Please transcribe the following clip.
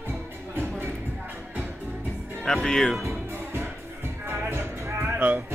After you. Oh.